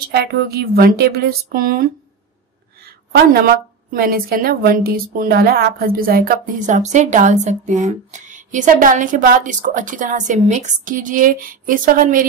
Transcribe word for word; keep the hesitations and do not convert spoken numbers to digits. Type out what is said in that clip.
Add होगी one table spoon और नमक मैंने इसके अंदर वन टीस्पून डाला है, आप हस्ब ज़ायका अपने हिसाब से डाल सकते हैं। ये सब डालने के बाद इसको अच्छी तरह से मिक्स कीजिए। इस वक्त मेरी।